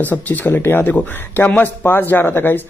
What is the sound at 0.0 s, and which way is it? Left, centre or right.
Speech, left.